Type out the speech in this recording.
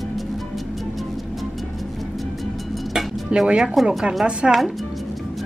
Le voy a colocar la sal.